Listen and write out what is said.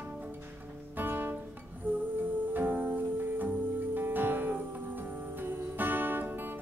(no speech)